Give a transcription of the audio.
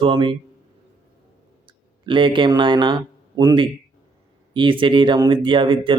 స్వామి? లేకేం నాయనా, ఉంది. ఈ శరీరం విద్యా విద్యలు.